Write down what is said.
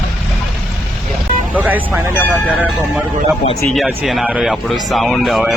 તો guys, finally અમે અત્યારે ભમરગોળા પહોંચી ગયા છીએ અને આ રહ્યું આપણું સાઉન્ડ. હવે.